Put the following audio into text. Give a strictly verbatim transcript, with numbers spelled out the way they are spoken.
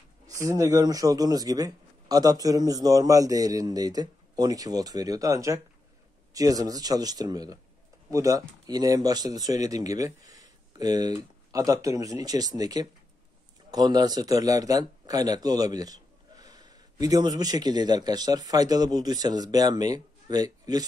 Sizin de görmüş olduğunuz gibi adaptörümüz normal değerindeydi. on iki volt veriyordu ancak cihazımızı çalıştırmıyordu. Bu da yine en başta da söylediğim gibi e, adaptörümüzün içerisindeki kondansatörlerden kaynaklı olabilir. Videomuz bu şekildeydi arkadaşlar. Faydalı bulduysanız beğenmeyi ve lütfen